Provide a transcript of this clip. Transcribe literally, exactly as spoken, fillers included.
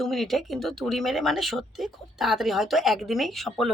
দু মিনিটে, কিন্তু তুড়ি মেরে মানে সত্যি খুব তাড়াতাড়ি, হয়তো একদিনেই সফল।